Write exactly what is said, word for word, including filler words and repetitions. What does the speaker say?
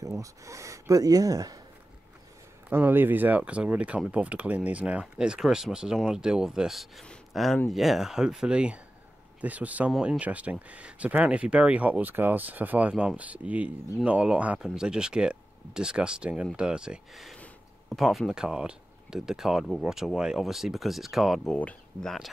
It was. But yeah, I'm gonna leave these out because I really can't be bothered to clean these now. It's Christmas, I don't want to deal with this. And yeah, hopefully this was somewhat interesting. So apparently if you bury Hot Wheels cars for five months, you, not a lot happens. They just get disgusting and dirty. Apart from the card. The, the card will rot away, obviously, because it's cardboard. That